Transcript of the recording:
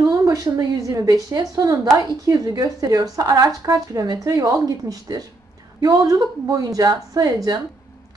Yolculuğun başında 125'i, sonunda 200'ü gösteriyorsa araç kaç kilometre yol gitmiştir? Yolculuk boyunca sayacın